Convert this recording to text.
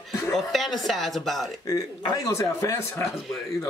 Or fantasize about it. I ain't gonna say I fantasize, but you know.